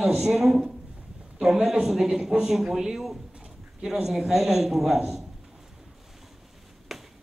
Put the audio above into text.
Σύρου, το μέλος του Διοικητικού Συμβουλίου, κύριος Μιχαήλ Αλτουβάς.